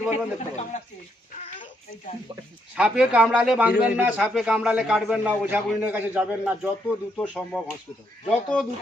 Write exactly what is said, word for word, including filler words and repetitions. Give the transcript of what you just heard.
পারবেন, দেখতে পারবেন। সাপে কামড়ালে বাঁধবেন না, সাপে কামড়ালে কাটবেন না, ওঝা গুণিনের কাছে যাবেন না, যত দ্রুত সম্ভব হসপিটাল, যত দ্রুত।